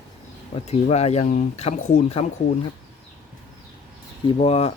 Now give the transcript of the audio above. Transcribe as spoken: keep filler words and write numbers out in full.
ก็ถือว่ายังค้ำคูณค้ำคูณครับ ที่บ่